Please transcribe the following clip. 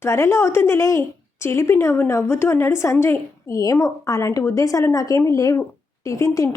త్వరలో అవుతుందిలే చిలిపి నవ్వు నవ్వుతూ అన్నాడు సంజయ్. ఏమో, అలాంటి ఉద్దేశాలు నాకేమీ లేవు. టిఫిన్ తింటూ.